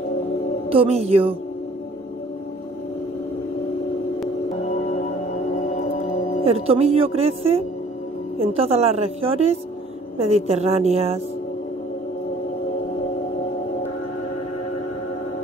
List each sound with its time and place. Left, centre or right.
0.7 s a woman's voice: right
6.4 s a woman's voice: right